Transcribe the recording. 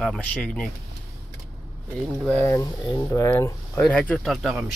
Машиныг энд байна, энд байна. Хоёр хажуу талд байгаа.